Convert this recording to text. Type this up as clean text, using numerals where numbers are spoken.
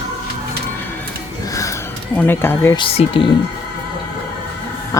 অনেক আগের সিটি।